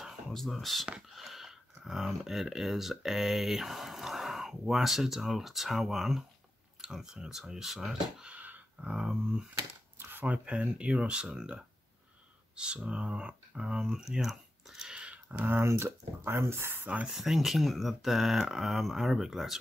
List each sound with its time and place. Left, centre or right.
0.0 s a sound: centre
0.9 s speech: centre
8.3 s dog: right
8.9 s speech: centre
9.9 s speech: right; by 15.1 s centre
15.3 s speech: right
16.8 s speech: right
17.2 s speech: centre